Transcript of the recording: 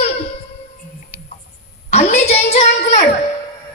అన్ని జయించాలనుకున్నాడు.